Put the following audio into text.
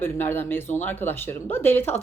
Bölümlerden mezun olan arkadaşlarım da devlete.